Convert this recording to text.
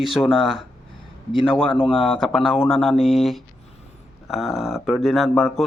Piso na ginawa nung kapanahonan na ni Ferdinand Marcos.